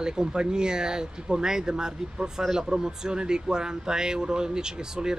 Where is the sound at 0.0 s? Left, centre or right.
Centre.